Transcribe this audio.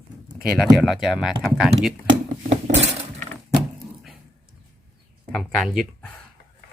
โอเคแล้วเดี๋ยวเราจะมาทำการยึด